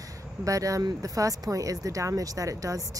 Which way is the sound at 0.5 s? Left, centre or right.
Right.